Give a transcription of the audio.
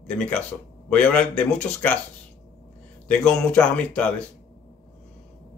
De mi caso. Voy a hablar de muchos casos. Tengo muchas amistades.